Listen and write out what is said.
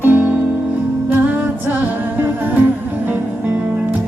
My time.